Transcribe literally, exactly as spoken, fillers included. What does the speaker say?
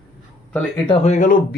তাহলে এটা হয়ে গেল।